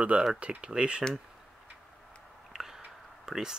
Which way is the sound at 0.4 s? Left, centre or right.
Right.